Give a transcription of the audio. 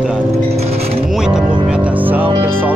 Muita movimentação, pessoal.